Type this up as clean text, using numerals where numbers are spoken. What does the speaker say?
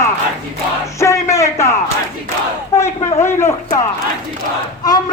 সেই মেয়েটা, ওই লোকটা। আমরা।